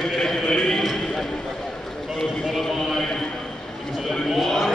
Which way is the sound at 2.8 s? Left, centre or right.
Centre.